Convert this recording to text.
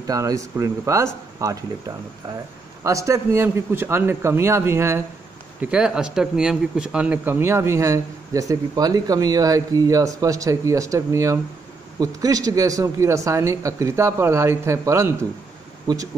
और इस क्लोरीन के पास 8 इलेक्ट्रॉन होता है। अष्टक नियम की कुछ अन्य कमियां भी हैं, ठीक है। अष्टक नियम की कुछ अन्य कमियां भी हैं, जैसे कि पहली कमी यह है कि यह स्पष्ट है कि अष्टक नियम उत्कृष्ट गैसों की रासायनिक अक्रियता पर आधारित है, परंतु कुछ